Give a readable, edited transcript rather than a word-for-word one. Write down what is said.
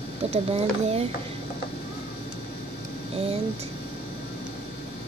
Put a band there and.